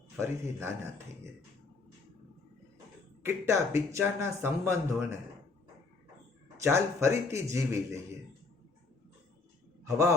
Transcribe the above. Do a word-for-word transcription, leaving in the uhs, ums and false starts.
ફરીથી નાના થઈએ. કિટ્ટા બિચ્ચાના સંબંધોને ચાલ ફરીથી જીવી લઈએ. હવા.